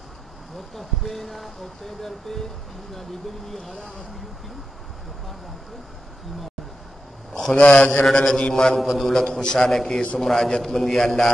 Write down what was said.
وقفینا، او پی در پی موږ رالېږلي دي، علی یوقنون، لپاره د خپل ایمان. خدای زړه د ایمان په دولت خوشاله کې، څومره حاجتمند دی الله.